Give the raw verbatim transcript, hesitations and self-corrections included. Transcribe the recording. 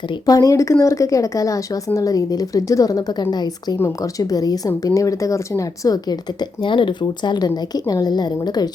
പണിയെടുക്കുന്നവർക്കൊക്കെ ഇടക്കാലം ആശ്വാസം എന്നുള്ള രീതിയിൽ ഫ്രിഡ്ജ് തുറന്നപ്പോൾ കണ്ട ഐസ്ക്രീമും കുറച്ച് ബെറീസും പിന്നെ ഇവിടുത്തെ കുറച്ച് നട്ട്സും ഒക്കെ എടുത്തിട്ട് ഞാനൊരു ഫ്രൂട്ട് സാലഡ് ഉണ്ടാക്കി ഞങ്ങളെല്ലാവരും കൂടെ കഴിച്ചു.